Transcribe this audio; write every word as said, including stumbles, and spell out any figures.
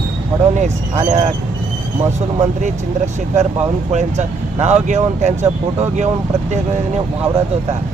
फडणवीस आणि महसूल मंत्री चंद्रशेखर बावनकुळेंचं नाव घेऊन, त्यांचं फोटो घेऊन प्रत्येक वेळेने वावरत होता.